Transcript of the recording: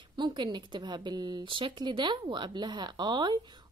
ممكن نكتبها بالشكل ده وقبلها I.